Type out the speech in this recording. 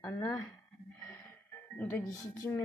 Она до 10 минут.